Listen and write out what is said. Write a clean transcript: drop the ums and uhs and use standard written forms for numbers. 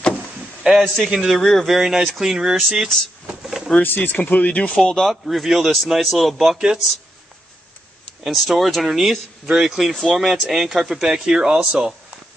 As taken to the rear, very nice clean rear seats. Rear seats completely do fold up, reveal this nice little buckets and storage underneath. Very clean floor mats and carpet back here also.